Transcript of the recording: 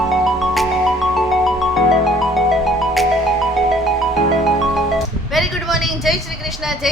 Very good morning, Jay Shri Krishna, Jay.